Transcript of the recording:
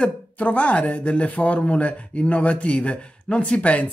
Trovare delle formule innovative. Non si pensa.